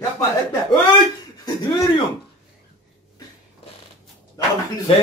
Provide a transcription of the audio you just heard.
Yapma etme. Öy! Ne veriyorsun?